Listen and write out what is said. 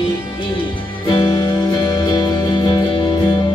E.